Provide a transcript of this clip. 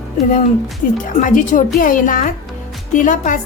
माझी छोटी आहे ना, तिला 5.